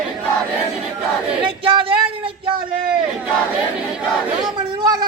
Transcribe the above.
நினைக்காதே, நினைக்காதே. கிராம நிர்வாக.